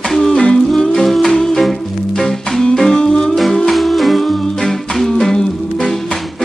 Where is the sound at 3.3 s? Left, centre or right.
Centre.